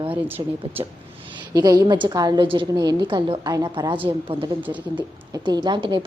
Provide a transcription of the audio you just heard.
వ్యవహరించిన నేపథ్యం. ఇక ఈ మధ్య కాలంలో జరిగిన ఎన్నికల్లో ఆయన పరాజయం పొందడం జరిగింది. అయితే ఇలాంటి